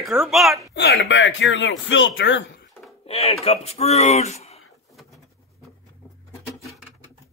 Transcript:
But on the back here, a little filter and a couple screws.